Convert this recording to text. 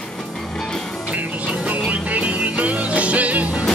Tables are working in another shed.